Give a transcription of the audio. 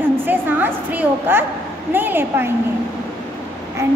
ढंग से सांस फ्री होकर नहीं ले पाएंगे। एंड।